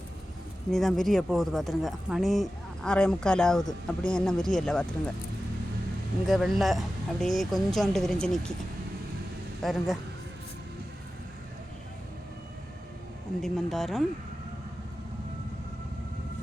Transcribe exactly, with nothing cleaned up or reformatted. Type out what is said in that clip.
இனிதான் விரிய போகுது பார்த்துருங்க. மணி ஆறே முக்கால் ஆகுது, அப்படியும் என்ன விரியலை பார்த்துருங்க. இங்கே வெள்ளை அப்படியே கொஞ்சோண்டு விரிஞ்சு நிற்கி பாருங்க. அந்தி மந்தாரம்.